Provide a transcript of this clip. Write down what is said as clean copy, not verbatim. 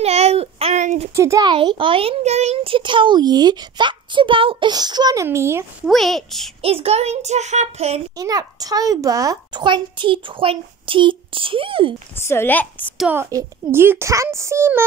Hello, and today I am going to tell you facts about astronomy, which is going to happen in October 2022. So let's start it. You can see